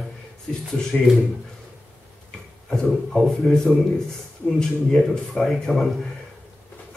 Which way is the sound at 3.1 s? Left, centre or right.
Centre.